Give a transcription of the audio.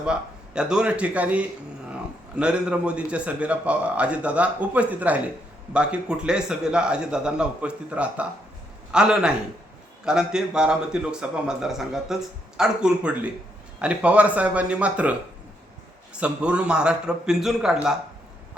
या दोनच ठिकाणी नरेंद्र मोदींच्या सभेला अजितदादा उपस्थित राहिले. बाकी कुठल्याही सभेला अजितदादांना उपस्थित राहता आलं नाही, कारण ते बारामती लोकसभा मतदारसंघातच अडकून पडले. आणि पवार साहेबांनी मात्र संपूर्ण महाराष्ट्र पिंजून काढला.